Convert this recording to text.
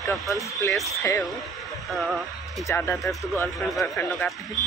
Couples place है वो, ज़्यादातर तो गर्लफ्रेंड बॉयफ्रेंड लोग आते हैं।